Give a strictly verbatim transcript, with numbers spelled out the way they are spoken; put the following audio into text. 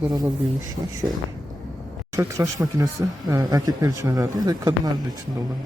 Alabilmişler şöyle. Şöyle tıraş makinesi e, erkekler için herhalde ve kadınlar da için de olabilir.